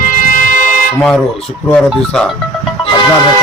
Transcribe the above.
ಸುಮಾರು ಶುಕ್ರವಾರ ದಿವಸ 16ನೇ.